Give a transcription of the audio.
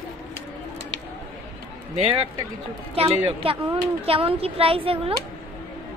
নে একটা কিছু। কেমন কেমন কি প্রাইস এগুলো?